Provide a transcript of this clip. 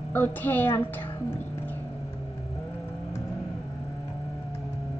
Okay, I'm coming.